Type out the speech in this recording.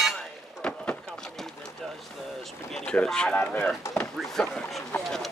From a company that does the spaghetti Catch. Out of there. Reproduction.